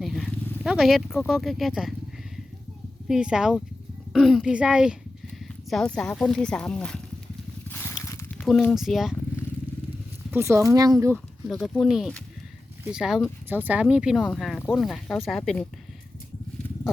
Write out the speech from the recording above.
นี่ค่ะแล้วก็เฮ็ดก็แก๊กๆค่ะ พี่สาว พี่ชาย สาวสาคนที่สามค่ะ ผู้หนึ่งเสีย ผู้สองยังอยู่แล้วก็ผู้นี้ พี่สาวสาวสามีพี่น้องหาคนค่ะสาวสาเป็น